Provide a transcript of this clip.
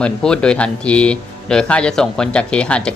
หมื่นพูดโดยทันที โดยข้าจะส่งคนจากเคหะจัก